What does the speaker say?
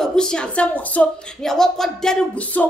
Abusuasɛm wɔ so, nea wɔkɔ dɛre gu so.